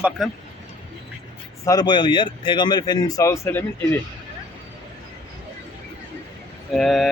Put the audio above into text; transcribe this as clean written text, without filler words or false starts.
Bakın. Sarı boyalı yer. Peygamber Efendimiz sallallahu aleyhi ve sellemin evi.